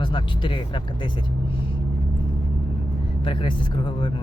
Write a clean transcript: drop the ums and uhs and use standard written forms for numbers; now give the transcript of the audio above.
Знак 4.10. Перехрестя з круговим.